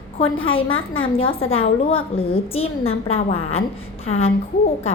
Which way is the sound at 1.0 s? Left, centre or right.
Left.